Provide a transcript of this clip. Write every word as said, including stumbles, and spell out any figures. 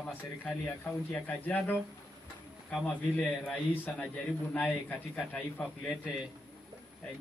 Kama serikali ya kaunti ya Kajiado, kama vile rais anajaribu naye katika taifa kulete.